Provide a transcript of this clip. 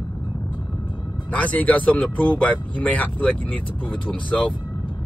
Not say he got something to prove, but he may feel like he needs to prove it to himself.